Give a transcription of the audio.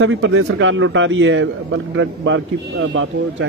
अभी प्रदेश सरकार लौटा रही है, बल्क ड्रग बार की बात हो चाहे।